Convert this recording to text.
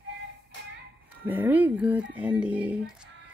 Very good, Andy.